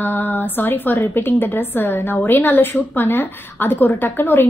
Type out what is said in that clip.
Sorry for repeating the dress. நான் ஒரே நாளில் ஷூட் பண்ணேன். அதுக்கு ஒரு டக்குன்னு ஒரு